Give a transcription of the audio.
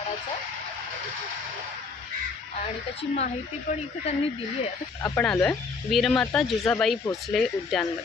आणि त्याची माहिती पण इथे त्यांनी दिली आहे. आपण आलो आहे वीरमाता जिजाबाई भोसले उद्यानमध्ये.